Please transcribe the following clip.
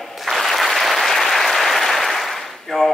Ja.